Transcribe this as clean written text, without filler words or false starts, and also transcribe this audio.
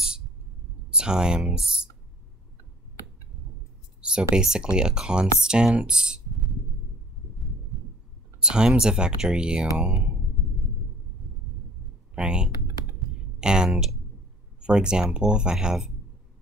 times, so basically a constant times a vector u, right? And for example, if I have